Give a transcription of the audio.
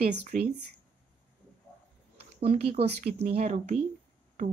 Pastries, उनकी cost कितनी है?